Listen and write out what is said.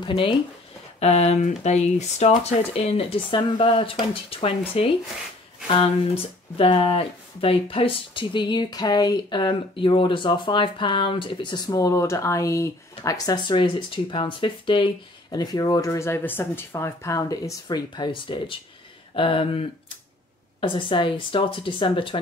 Company. They started in December 2020 and they post to the UK. Your orders are £5. If it's a small order, i.e. accessories, it's £2.50. And if your order is over £75, it is free postage. As I say, started December